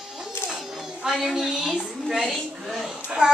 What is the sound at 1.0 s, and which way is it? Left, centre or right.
Music, centre.